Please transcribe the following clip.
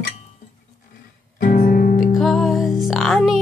Because I need.